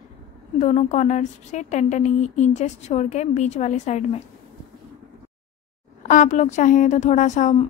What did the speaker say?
दोनों कॉर्नर्स से 10-10 इंचेस छोड़ के बीच वाले साइड में। आप लोग चाहें तो थोड़ा सा।